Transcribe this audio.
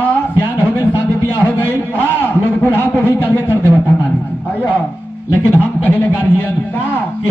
सियान हो गई, शादी ब्याह हो गई, लोग बूढ़ा बूढ़ी के अलगे कर देवता मालिक। लेकिन हम कहिले गार्जियन कि।